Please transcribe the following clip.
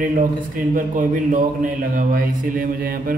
Lock screen पर कोई भी लॉक नहीं लगा हुआ है, इसीलिए मुझे यहाँ पर।